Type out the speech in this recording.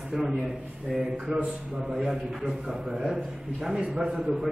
Stronie crossbabajagi.pl i tam jest bardzo dokładnie.